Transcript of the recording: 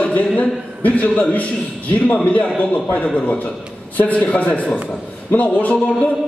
Жеринен бир жылда 320 миллиард доллар пайда көрүп атышат сельский хозяйствосунан. Мына ошолорду.